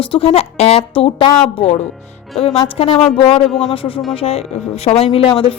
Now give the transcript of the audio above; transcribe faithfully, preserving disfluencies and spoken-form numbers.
বস্তুখানা এতটা বড়। তবে মাঝখানে আমার বর এবং আমার শ্বশুরমশাই সবাই মিলে আমাদের।